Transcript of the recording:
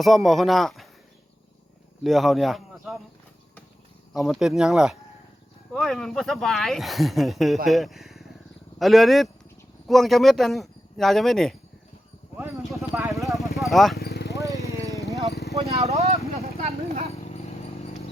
ซ่อมบ่หัวหน้า เรือเฮาเนี่ย มาซ่อม เอา มันเป็นหยังล่ะ โอ้ย มันบ่สบาย เรือนี้กว้างจักเมตร อันยาวจักเมตรนี่ โอ้ย มันบ่สบายแล้ว เอามาซ่อม ฮะ โอ้ย เฮือบ่ยาวดอก เฮือสั้นๆ นึงครับ